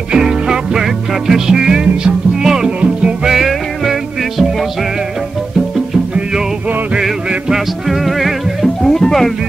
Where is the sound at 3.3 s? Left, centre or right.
Centre.